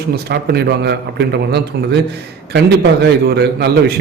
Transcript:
Start பண்ணிடுவாங்க அப்படின்ற மாதிரி தான் தோணுது. கண்டிப்பாக இது ஒரு நல்ல விஷயம்.